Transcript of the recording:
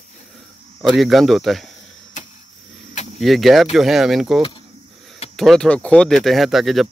और ये गंद होता है। ये गैप जो है हम इनको थोड़ा थोड़ा खोद देते हैं ताकि जब।